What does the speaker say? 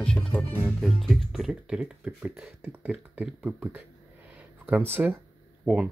Значит, вот мы опять тык, тырык, тырык, пыпык, тык, тырык, тырык, пыпык. В конце он.